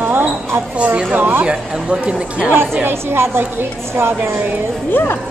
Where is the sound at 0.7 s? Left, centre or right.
Right.